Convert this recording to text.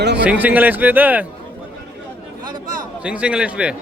Single ಎಷ್ಟು ರೀ ಇದು? ಸಿಂಗಲ್ ಎಷ್ಟು ರೀ?